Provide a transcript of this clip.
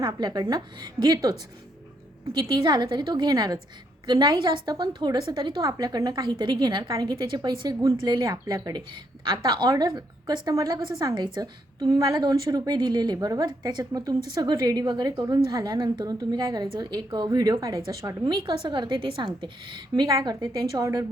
आपल्याकडनं घेतोच. कितीही झालं तरी तो घेणारच. नाही जास्त पण थोडंसं तरी तो आपल्याकडनं काहीतरी घेणार, कारण की त्याचे पैसे गुंतलेले आपल्याकडे. आता ऑर्डर कस्टमरला कसं सांगायचं, तुम्ही मला 200 रुपये दिलेले, बरोबर? त्याच्यात मग तुमचं सगळं रेडी वगैरे करून झाल्यानंतरून तुम्ही काय करायचं, एक व्हिडिओ काढायचा शॉर्ट. मी कसं करते ते सांगते. मी काय करते, त्यांची ऑर्डर.